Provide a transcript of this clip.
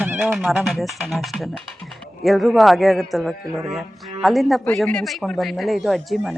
ಅಂದರೆ ಒಂದು ಮಾರಮ್ಮ ದೇವಸ್ಥಾನ ಅಷ್ಟೇ. ಎಲ್ರಿಗೂ ಹಾಗೆ ಆಗುತ್ತಲ್ವ ಕೆಲವ್ರಿಗೆ. ಅಲ್ಲಿಂದ ಪೂಜೆ ಮುಗಿಸ್ಕೊಂಡು ಬಂದಮೇಲೆ ಇದು ಅಜ್ಜಿ ಮನೆ.